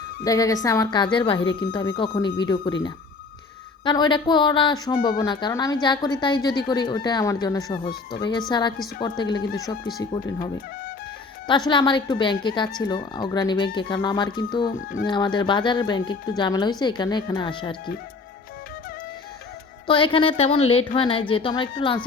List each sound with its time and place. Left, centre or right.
0.3 s a woman's voice: centre
3.8 s a woman's voice: centre
11.4 s a woman's voice: centre
19.9 s a woman's voice: centre